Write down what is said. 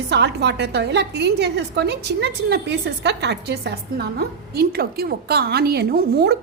Salt వాటర్తో ఇలా clean చేసేసుకొని చిన్న చిన్న పీసెస్గా కట్ చేసేస్తున్నాను. ఇంట్లోకి ఒక ఆనియను, 3